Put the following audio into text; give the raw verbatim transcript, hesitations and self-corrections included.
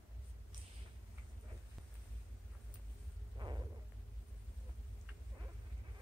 (no speech)